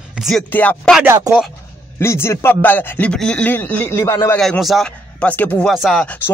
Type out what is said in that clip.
Direktè a pa dakò, li di l pap bay, li pa nan bagay konsa, paske pouvwa sa.